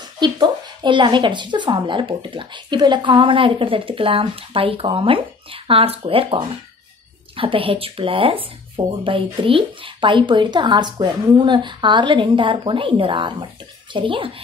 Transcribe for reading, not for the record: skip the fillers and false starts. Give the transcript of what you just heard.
இப்போ எல்லாமே கிடச்சிட்டு ஃபார்முலாவில் போட்டுக்கலாம். இப்போ இதில் காமனாக இருக்கிறத எடுத்துக்கலாம். Pi common, r square common. அப்போ h plus 4 by 3 pi போயிடுத்து R square, மூணு ஆறில் ரெண்டு ஆர் போனால் இன்னொரு ஆர் மட்டும். சரியா?